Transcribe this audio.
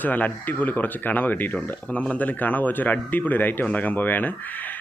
നല്ല അടിപൊളി കുറച്ച് കണവ കിട്ടിയിട്ടുണ്ട്. അപ്പോൾ നമ്മളെന്തായാലും കണവ വെച്ച് ഒരു അടിപൊളി ഒരു ഐറ്റം ഉണ്ടാക്കാൻ പോവുകയാണ്.